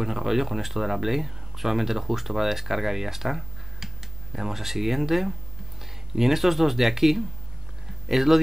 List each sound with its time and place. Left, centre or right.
0.0 s speech: centre